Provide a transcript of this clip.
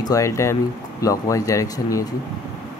কয়েলটায় আমি clockwise direction নিয়েছি।